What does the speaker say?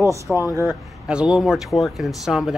Little stronger, has a little more torque than some, but